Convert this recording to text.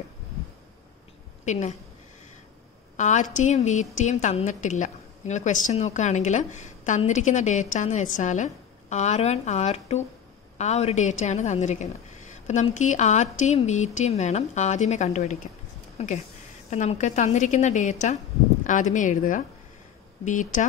പിന്നെ RTയും VTയും തന്നിട്ടില്ല. നിങ്ങൾ ക്വസ്റ്റ്യൻ നോക്കുകയാണെങ്കിൽ തന്നിരിക്കുന്ന ഡേറ്റ എന്ന് വെച്ചാൽ R1 R2 ആ ഒരു ഡേറ്റയാണ് തന്നിരിക്കുന്നത്. അപ്പം നമുക്ക് ഈ RTയും VTയും വേണം ആദ്യമേ കണ്ടുപിടിക്കാൻ. ഓക്കെ, അപ്പം നമുക്ക് തന്നിരിക്കുന്ന ഡേറ്റ ആദ്യമേ എഴുതുക. ബീറ്റ.